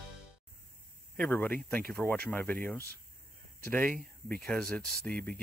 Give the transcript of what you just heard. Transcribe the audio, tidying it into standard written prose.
Hey everybody, thank you for watching my videos. Today, because it's the beginning